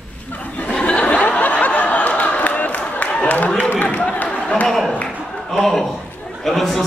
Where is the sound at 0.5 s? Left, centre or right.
Left.